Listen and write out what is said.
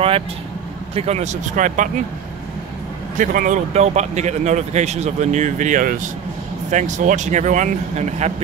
Click on the subscribe button. Click on the little bell button to get the notifications of the new videos. Thanks for watching, everyone, and happy